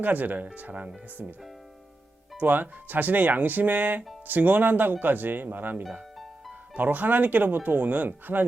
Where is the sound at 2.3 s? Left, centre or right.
Right.